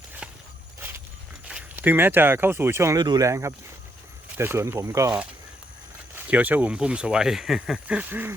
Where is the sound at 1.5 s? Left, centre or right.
Centre.